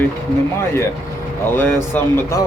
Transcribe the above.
Немає, але сам метал.